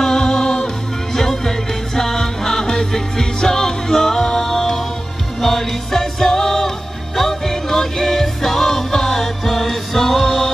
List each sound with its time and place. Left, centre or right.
0.0 s music: centre
9.4 s music: centre
10.2 s music: centre